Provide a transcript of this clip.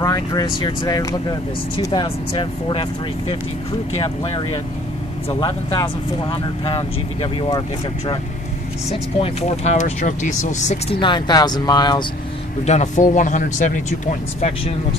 Brian Chris here today. We're looking at this 2010 Ford F-350 Crew Cab Lariat. It's 11,400 pound GVWR pickup truck, 6.4 Power Stroke diesel, 69,000 miles. We've done a full 172 point inspection. Looks